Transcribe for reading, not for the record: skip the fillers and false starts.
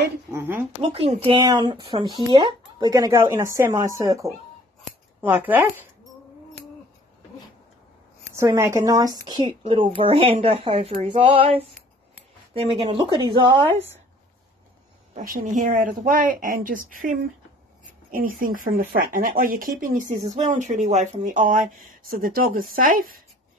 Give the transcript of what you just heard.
Looking down from here, we're going to go in a semicircle, like that. So we make a nice, cute little veranda over his eyes. Then we're going to look at his eyes, brush any hair out of the way, and just trim anything from the front. And that way you're keeping your scissors well and truly away from the eye so the dog is safe.